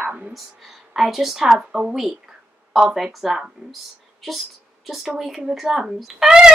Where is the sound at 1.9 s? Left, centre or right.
Centre.